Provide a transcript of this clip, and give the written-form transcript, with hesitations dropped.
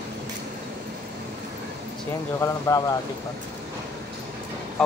Change हो गलन बड़ा बड़ा अथी पर।